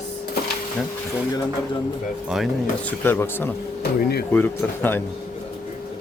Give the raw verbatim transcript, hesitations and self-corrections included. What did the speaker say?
Son gelenler canlı. Aynen ya, süper baksana. Oynuyor. Kuyrukları aynen.